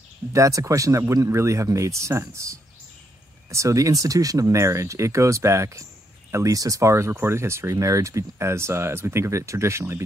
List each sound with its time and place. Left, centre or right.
0.3 s speech: right
6.3 s speech: right